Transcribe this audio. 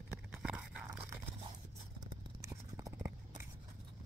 (no speech)